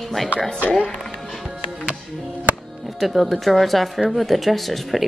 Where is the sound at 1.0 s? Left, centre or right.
Centre.